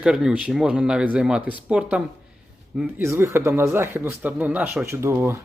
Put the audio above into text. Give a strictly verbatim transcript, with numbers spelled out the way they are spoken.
Шикарнючий, можна навіть займатися спортом із виходом на західну сторону нашого чудового.